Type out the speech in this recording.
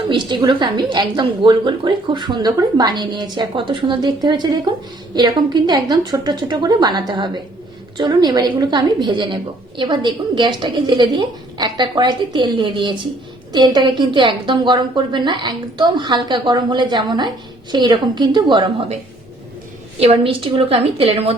মিষ্টিগুলোকে আমি একদম গোল গোল করে খুব সুন্দর করে বানিয়ে নিয়েছি, আর কত সুন্দর দেখতে হয়েছে দেখুন। এরকম কিন্তু একদম ছোট্ট ছোট্ট করে বানাতে হবে। চলুন এবার এগুলোকে আমি ভেজে নেব। এবার দেখুন গ্যাসটাকে জেলে দিয়ে একটা কড়াইতে তেল দিয়ে দিয়েছি। তেলটাকে কিন্তু একদম গরম করবেন না, একদম হালকা গরম হলে যেমন হয় সেই রকম কিন্তু গরম হবে। এবার মিষ্টিগুলোকে আমি তেলের মধ্যে